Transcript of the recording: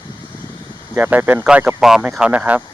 อย่าไปเป็นก้อยกระปอมให้เขานะครับ